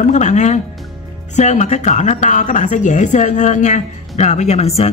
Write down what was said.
Lắm các bạn ha. Sơn mà cái cọ nó to các bạn sẽ dễ sơn hơn nha. Rồi bây giờ mình sơn.